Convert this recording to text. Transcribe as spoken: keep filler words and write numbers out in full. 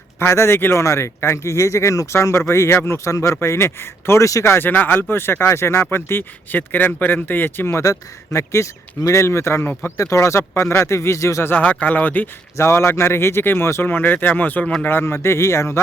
फायदा देखील होणार आहे. कारण की हे जे काही नुकसान भरपाई, ह्या नुकसान भरपाईने थोडीशी का असेना, अल्पशा का असेना, पण ती शेतकऱ्यांपर्यंत याची मदत नक्कीच मिळेल मित्रांनो. फक्त थोडासा पंधरा ते वीस दिवसाचा हा कालावधी जावा लागणार आहे. हे जे काही महसूल मंडळ आहे, त्या महसूल मंडळांमध्ये ही अनुदान.